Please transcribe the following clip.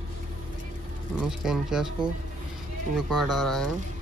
Scan किया इसको, जो कार्ड आ रहा है।